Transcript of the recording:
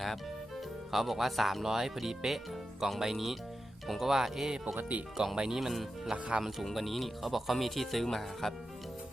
นะครับ เขาบอกว่า 300 พอดีเป๊ะกล่องใบนี้ ผมก็ว่าเอ๊ะปกติกล่องใบนี้มันราคามันสูงกว่านี้นี่เขาบอกเขามีที่ซื้อมาครับ